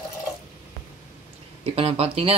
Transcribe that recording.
இப்போ நான் பார்த்தீங்கன்னா.